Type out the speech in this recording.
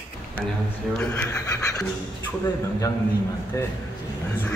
안녕하세요. 초대 명장님한테 이제 연수.